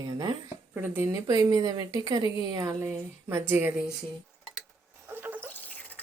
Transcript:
కదా. ఇప్పుడు దీన్ని పొయ్యి మీద పెట్టి కరిగియాలి మజ్జిగ తీసి.